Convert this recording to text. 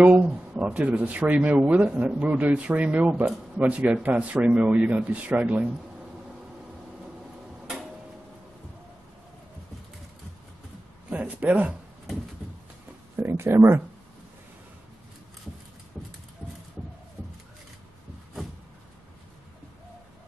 I did a bit of 3 mil with it, and it will do 3 mil, but once you go past 3 mil, you're going to be struggling. That's better. In camera.